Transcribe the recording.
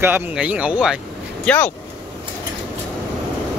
Cơm nghỉ ngủ rồi. Vô.